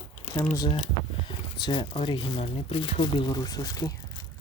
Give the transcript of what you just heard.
МЗ. Це оригінальний приїхав білорусовський.